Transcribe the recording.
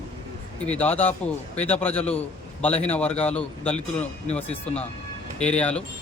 ఇవి దాదాపు పేద ప్రజలు, బలహీన వర్గాలు, దళితులు నివసిస్తున్న ఏరియాలు.